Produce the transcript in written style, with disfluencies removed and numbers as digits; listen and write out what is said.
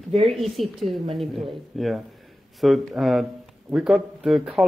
Very easy to manipulate. Yeah. So we got the color.